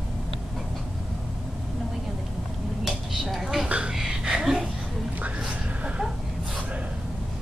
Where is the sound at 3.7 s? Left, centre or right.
Centre.